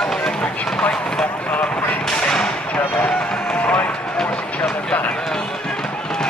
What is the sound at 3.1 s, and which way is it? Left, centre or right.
Run, left.